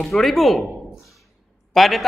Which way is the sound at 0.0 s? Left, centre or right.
Centre.